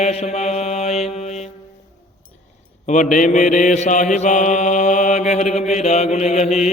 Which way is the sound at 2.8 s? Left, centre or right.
Left.